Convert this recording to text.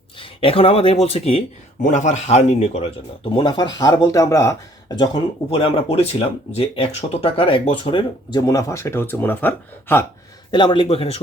এখন আমাদের বলছে কি মুনাফার হার নির্ণয় করার জন্য। তো মুনাফার হার বলতে আমরা যখন উপরে আমরা পড়েছিলাম যে 100 টাকার এক বছরের যে মুনাফা সেটা হচ্ছে মুনাফার হার। তাহলে আমরা লিখবো এখানে।